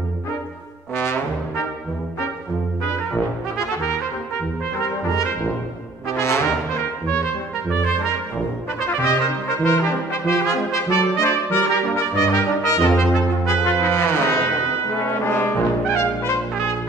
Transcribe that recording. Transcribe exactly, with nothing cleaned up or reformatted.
(no speech)